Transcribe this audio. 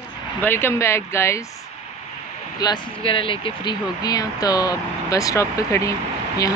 Welcome back guys, classes वगैरह लेके free हो गई हैं तो अब बस स्टॉप पे खड़ी हूँ। यहाँ।